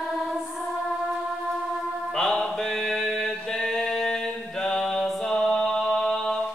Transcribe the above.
Babe denda za.